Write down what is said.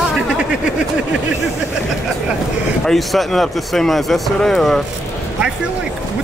Are you setting it up the same as yesterday, or? I feel like with